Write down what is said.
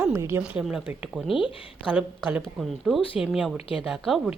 Medium ఫ్లేమ్లో పెట్టుకొని కలుపుకుంటూ సేమియా ఉడికేదాకా.